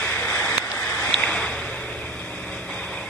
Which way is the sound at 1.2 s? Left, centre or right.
Centre.